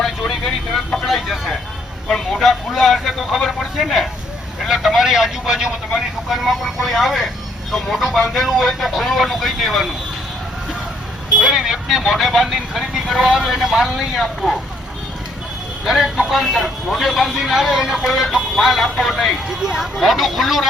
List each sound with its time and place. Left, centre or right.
0.0 s a sound: centre
0.9 s vehicle: centre
2.4 s speech: centre
11.3 s speech: centre
15.8 s speech: centre